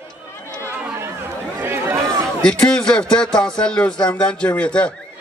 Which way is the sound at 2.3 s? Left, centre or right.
Centre.